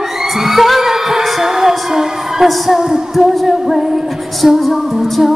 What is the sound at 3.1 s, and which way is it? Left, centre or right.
Music, centre.